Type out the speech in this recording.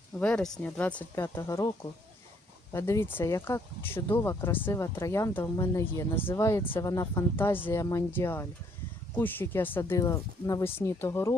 Вересня 25-го року. А дивіться, яка чудова, красива троянда в мене є. Називається вона Фантазія Мондіаль. Кущик я садила навесні того року.